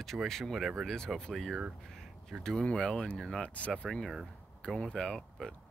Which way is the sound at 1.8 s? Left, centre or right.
Centre.